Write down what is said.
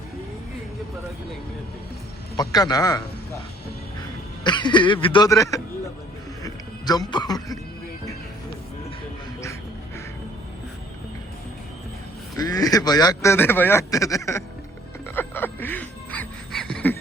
ಹಿಂಗೆ ಹಿಂಗೆ ಪರವಾಗಿಲ್ಲ, ಹಿಂಗೆ. ಪಕ್ಕನಾ? ಏ, ಬಿದ್ದೋದ್ರೆ ಜಂಪ್. ಭಯ ಆಗ್ತಾ ಇದೆ, ಭಯ ಆಗ್ತಾ ಇದೆ.